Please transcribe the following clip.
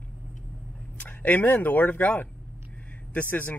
Amen. The Word of God. This is